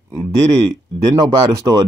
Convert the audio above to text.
Diddy, didn't nobody start